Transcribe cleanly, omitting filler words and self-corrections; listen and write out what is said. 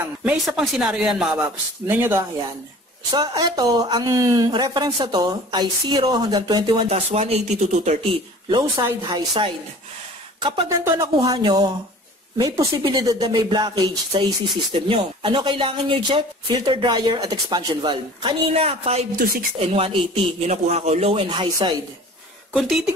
May isa pang senaryo yan, mga paps. Tignan nyo to, ayan. So, eto, ang reference na to ay 0 hanggang 21 tas 180 to 230. Low side, high side. Kapag ganito nakuha nyo, may posibilidad na may blockage sa AC system nyo. Ano kailangan nyo i-check? Filter dryer at expansion valve. Kanina, 5 to 6 and 180 yung nakuha ko, low and high side. Kung titignan